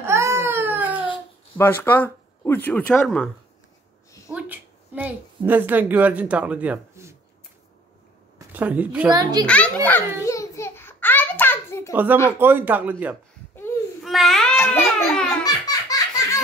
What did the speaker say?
Başka? Uçar mı? Uç. Ne? Neslen güvercin taklidi yap. Sen hiçbir şey bilmiyorsun. Abi taklidi. Abi taklidi. O zaman koyun taklidi yap.